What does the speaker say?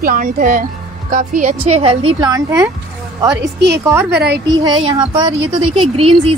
Plant है, काफ़ी अच्छे हेल्दी प्लांट हैं। और इसकी एक और वैरायटी है यहाँ पर, ये तो देखिए ग्रीन।